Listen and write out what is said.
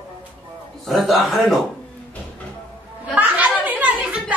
Arrinta aan xalino. Xalin inaa.